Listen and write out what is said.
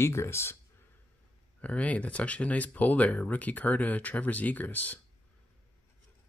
Zegras. All right, that's actually a nice pull there. Rookie card of Trevor Zegras.